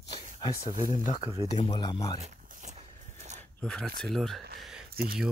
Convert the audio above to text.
Hai să vedem dacă vedem ăla mare. Bă, fraților, eu